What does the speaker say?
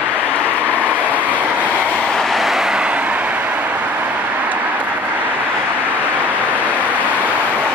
(no speech)